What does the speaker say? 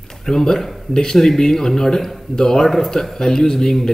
Remember, dictionary being unordered, the order of the values being